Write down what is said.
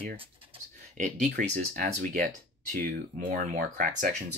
Here. It decreases as we get to more and more cracked sections.